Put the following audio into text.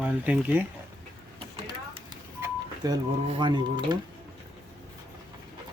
Oil ট্যাঙ্কি, তেল ভরবো, পানি ভরবো।